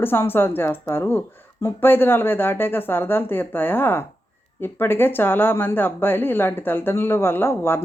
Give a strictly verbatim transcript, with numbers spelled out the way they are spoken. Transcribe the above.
సంసారం చేస్తారు? ముప్పై ఐదు నలభై దాటాక సరదాలు తీరుతాయా? ఇప్పటికే చాలామంది అబ్బాయిలు ఇలాంటి తల్లిదండ్రుల వల్ల.